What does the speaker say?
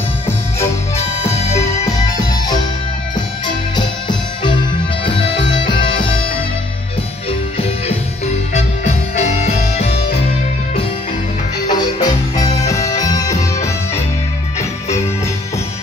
(no speech)